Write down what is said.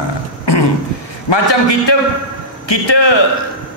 Macam kita.